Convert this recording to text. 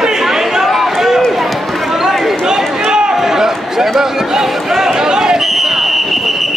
Stand up.